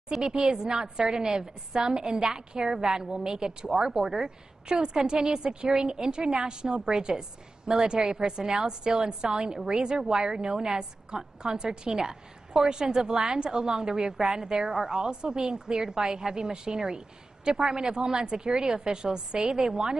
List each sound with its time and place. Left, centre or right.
0.2 s a woman's voice: right